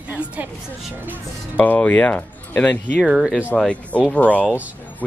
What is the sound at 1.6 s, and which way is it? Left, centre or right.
Speech, left.